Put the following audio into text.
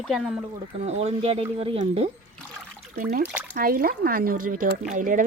നമ്മൾ കൊടുക്കുന്നത്. All India delivery ഉണ്ട്. പിന്നെ അയില 400 രൂപയ്ക്ക് കൊടുക്കും. അയിലയുടെ.